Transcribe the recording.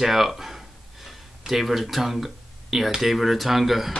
Out. David Otunga. Yeah, David Otunga.